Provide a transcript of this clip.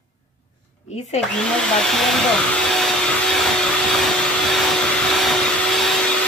Y seguimos batiendo.